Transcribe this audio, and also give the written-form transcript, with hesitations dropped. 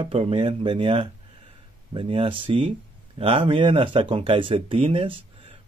Pero miren, venía así. Ah, miren, hasta con calcetines.